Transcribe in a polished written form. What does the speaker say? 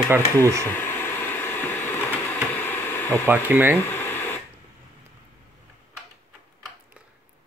Cartucho é o Pac-Man.